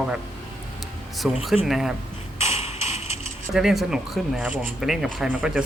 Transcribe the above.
แบบ สูงขึ้นนะครับ จะเล่นสนุกขึ้นนะครับผมไปเล่นกับใครมันก็จะ